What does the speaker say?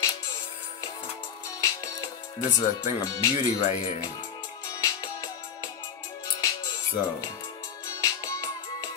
This is a thing of beauty right here. So.